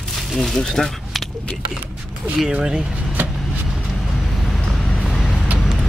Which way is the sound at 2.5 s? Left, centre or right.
Centre.